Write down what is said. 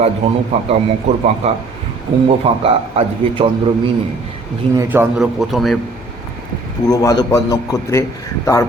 ধনু ফাঁকা, মকর ফাঁকা, কুম্ভ ফাঁকা। আজকে চন্দ্র মিনে চন্দ্র প্রথমে পূর্ব ভাদ্রপদ নক্ষত্রে, তার।